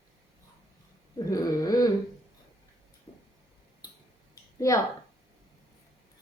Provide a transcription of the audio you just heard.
เปรี้ยว